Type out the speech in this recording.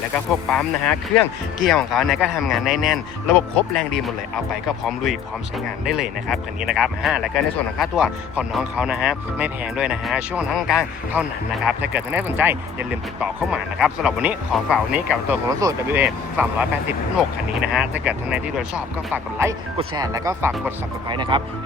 แล้วก็พวกปั๊มนะฮะเครื่องเกียร์ของเขาเนี่ยก็ทำงานได้แน่น ระบบครบแรงดีหมดเลยเอาไปก็พร้อมลุยพร้อมใช้งานได้เลยนะครับคันนี้นะครับแล้วก็ในส่วนของค่าตัวของน้องเขานะฮะไม่แพงด้วยนะฮะช่วงหลังกลางๆเท่านั้นนะครับถ้าเกิดท่านใดสนใจอย่าลืมติดต่อเข้ามานะครับสำหรับวันนี้ขอฝากวันนี้กับตัวของรถสูตร WA 380 6คันนี้นะฮะถ้าเกิดท่านใดที่ชอบก็ฝากกดไลค์กดแชร์แล้วก็ฝากกด subscribe นะครับ